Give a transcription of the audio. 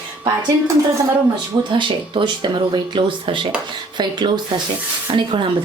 પાચન તંત્ર તમારું મજબૂત હશે તો જ તમારું વેઇટ લોસ થશે, ફેટ લોસ થશે અને ઘણા બધા.